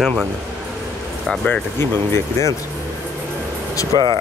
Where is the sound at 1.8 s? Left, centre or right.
Left.